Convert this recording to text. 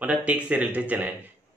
मतलब टेक से related channel है।